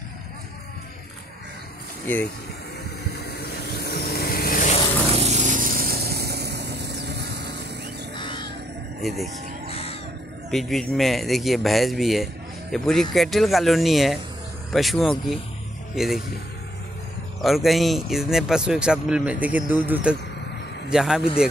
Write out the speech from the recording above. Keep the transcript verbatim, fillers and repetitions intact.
ये देखिए, ये देखिए बीच बीच में देखिए भैंस भी है। ये पूरी कैटल कॉलोनी है पशुओं की। ये देखिए, और कहीं इतने पशु एक साथ मिल में देखिए दूर दूर तक जहाँ भी देख।